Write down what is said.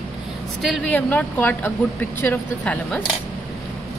Still we have not got a good picture of the thalamus.